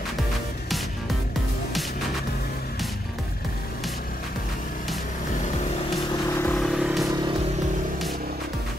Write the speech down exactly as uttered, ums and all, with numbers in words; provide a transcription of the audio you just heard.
(no speech)